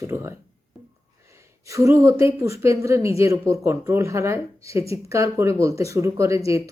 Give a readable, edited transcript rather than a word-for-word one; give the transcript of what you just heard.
শুরু হয়। শুরু হতেই পুষ্পেন্দ্র নিজের ওপর কন্ট্রোল হারায়। সে চিৎকার করে বলতে শুরু করে যে,